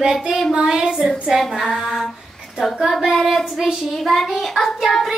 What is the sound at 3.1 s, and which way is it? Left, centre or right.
Child singing, centre.